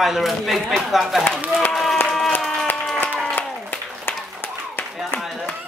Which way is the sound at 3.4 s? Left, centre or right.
Left.